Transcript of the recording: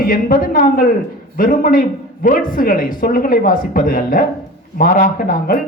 என்பது நாங்கள் வெறுமனே வேர்ட்ஸுகளை, சொல்லுகளை வாசிப்பது அல்ல. மாறாக நாங்கள்